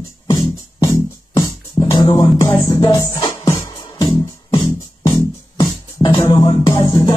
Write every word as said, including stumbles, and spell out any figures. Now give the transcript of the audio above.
Another one bites the dust. Another one bites the dust.